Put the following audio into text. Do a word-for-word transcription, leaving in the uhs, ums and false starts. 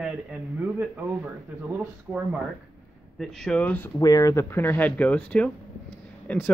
And move it over. There's a little score mark that shows where the printer head goes to. And so